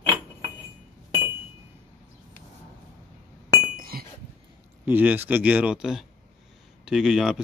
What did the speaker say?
ये इसका गियर होता है, ठीक है। यहाँ पे।